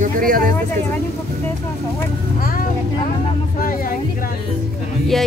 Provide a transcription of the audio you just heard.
Yo quería de estos que llevarle un poquito de eso a su abuelo. Ah, aquí le mandamos a su abuelita. Y